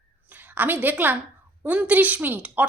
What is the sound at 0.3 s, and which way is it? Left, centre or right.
A woman's voice, right.